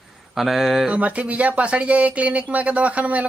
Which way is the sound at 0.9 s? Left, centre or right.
Centre.